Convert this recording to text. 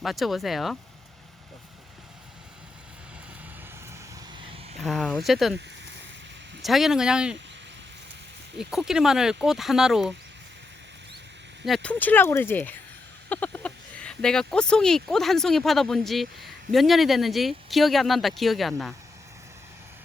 맞춰보세요. 야, 어쨌든 자기는 그냥 이 코끼리 마늘 꽃 하나로 그냥 퉁치려고 그러지. 내가 꽃 한 송이 받아본 지 몇 년이 됐는지 기억이 안 난다. 기억이 안 나.